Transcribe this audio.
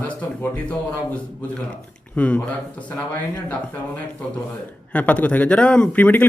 তো বডি তো ওরা বুঝবে না। ওরা তো সেনাবাহিনী আর ডাক্তার অনেক তলতে কথা। হ্যাঁ, পার্থক্য থাকে। যারা প্রিমেডিক্যাল।